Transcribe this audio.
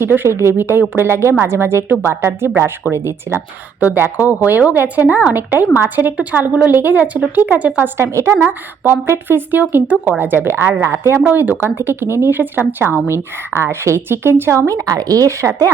সেই গ্রেভিটাই উপরে লাগিয়ে মাঝে মাঝে একটু বাটার দিয়ে ব্রাশ করে দিচ্ছিলাম। তো দেখো হয়েও গেছে না অনেকটাই, মাছের একটু ছালগুলো লেগে যাচ্ছিলো, ঠিক আছে ফার্স্ট টাইম। এটা না পমফ্রেট ফিশ দিয়েও কিন্তু করা যাবে। আর রাতে আমরা ওই দোকান থেকে কিনে নিয়ে এসেছিলাম চাউমিন, আর সেই চিকেন চাউমিন, আর এর সাথে।